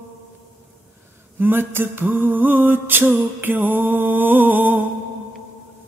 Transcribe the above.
मत पूछो क्यों।